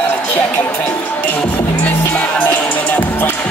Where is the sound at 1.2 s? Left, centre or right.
Left.